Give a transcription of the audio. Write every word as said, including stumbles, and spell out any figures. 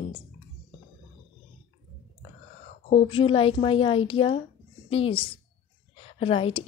Hope you like my idea. Please write.